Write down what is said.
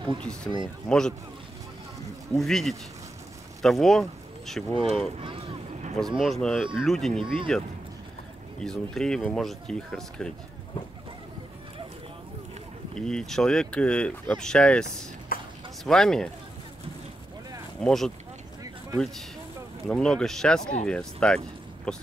Путь истины, может увидеть того, чего, возможно, люди не видят, изнутри вы можете их раскрыть. И человек, общаясь с вами, может быть намного счастливее стать.